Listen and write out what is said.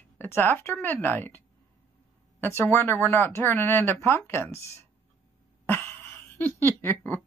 It's after midnight. It's a wonder we're not turning into pumpkins. You.